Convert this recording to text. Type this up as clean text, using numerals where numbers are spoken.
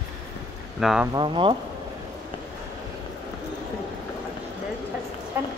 Na, Mama? Schnelltest.